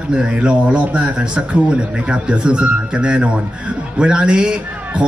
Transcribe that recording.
เหนื่อยรอรอบหน้ากันสักครู่หนึ่งนะครับเดี๋ยวสนุกสนานกันแน่นอน เวลานี้ขอ